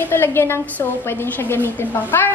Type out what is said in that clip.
Ito lagyan ng soap, pwede nyo siya gamitin pang car